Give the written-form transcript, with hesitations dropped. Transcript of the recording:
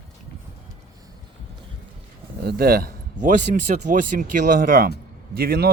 Де? 88 кілограм. 90.